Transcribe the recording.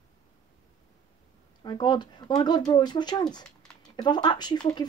My god, bro, it's my chance. If I've actually fucking